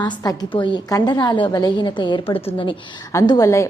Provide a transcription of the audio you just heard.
Mass తగ్గిపోయి కండరాల బలహీనత ఏర్పడుతుందని, అందువల్ల.